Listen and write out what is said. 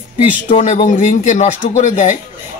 Piston এবং রিংকে নষ্ট করে দেয়।